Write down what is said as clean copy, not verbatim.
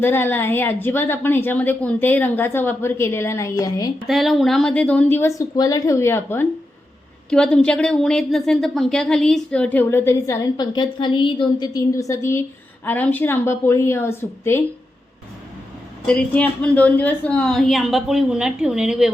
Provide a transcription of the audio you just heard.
आला आहे. अजिबात आपण ह्याच्यामध्ये कोणत्याही रंगाचा वापर केलेला नाही आहे. आता ह्याला उन्हामध्ये 2 दिवस सुकवायला ठेवूया आपण, किंवा तुमच्याकडे ऊन येत नसेल तर पंख्याखाली ठेवलं तरी चालेल. पंख्याखाली 2 ते 3 दिवसात ही आरामशीर आंबापोळी सुकते. तर इथे आपण 2 दिवस ही आंबापोळी उन्हात ठेवून आणि.